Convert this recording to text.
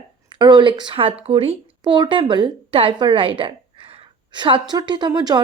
Rolex হাতঘড়ি, portable typewriter. 67তম।